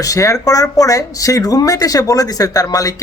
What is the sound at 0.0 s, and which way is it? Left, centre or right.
Speech, left.